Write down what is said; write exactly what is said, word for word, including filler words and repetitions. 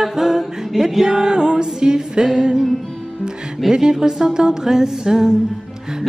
Est bien aussi fait, mais vivre sans tendresse.